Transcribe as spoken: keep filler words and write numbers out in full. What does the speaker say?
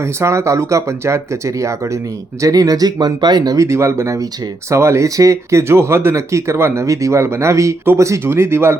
મહેસાણા તાલુકા પંચાયત કચેરી આગળની, જેની નજીક મનપાએ નવી દિવાલ બનાવી છે. સવાલ એ છે કે જો હદ નક્કી કરવા નવી દિવાલ બનાવી તો પછી જૂની દિવાલ.